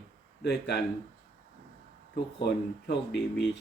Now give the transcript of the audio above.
ด้วยกันทุกคนโชคดีมี